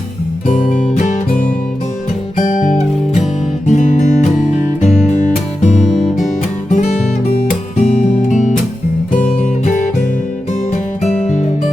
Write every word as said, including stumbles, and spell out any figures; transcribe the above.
(no speech)